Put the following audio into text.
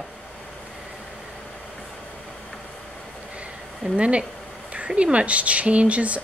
And then it pretty much changes